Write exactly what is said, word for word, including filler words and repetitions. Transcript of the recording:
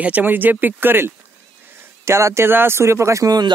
ह्याच्यामध्ये जे पीक करेल त्याला त्याचा सूर्यप्रकाश मिळून जातो.